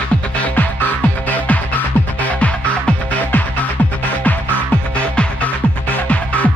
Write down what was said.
(no speech)